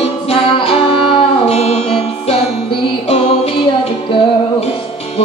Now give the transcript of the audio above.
Town, and suddenly all the other girls.